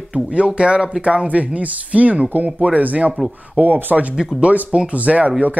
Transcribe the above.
E eu quero aplicar um verniz fino, como por exemplo, ou uma pistola de bico 2.0, e eu quero